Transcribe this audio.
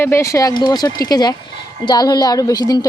বেশ 1-2 বছর টিকে যায়, জাল হলে আরও বেশি দিন।